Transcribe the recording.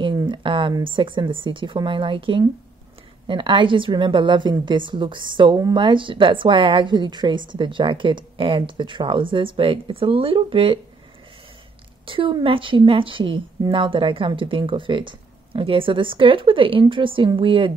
In Sex and the City for my liking. And I just remember loving this look so much. That's why I actually traced the jacket and the trousers, but it's a little bit too matchy-matchy now that I come to think of it. Okay, so the skirt with the interesting weird